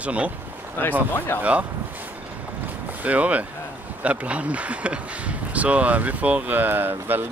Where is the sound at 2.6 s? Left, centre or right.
Right.